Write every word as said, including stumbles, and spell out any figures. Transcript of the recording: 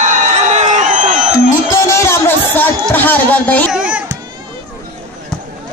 निकै नै राम्रो सर्ट प्रहार गर्दै।